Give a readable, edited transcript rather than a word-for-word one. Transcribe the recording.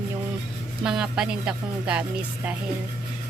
Yung mga paninda kong gamis dahil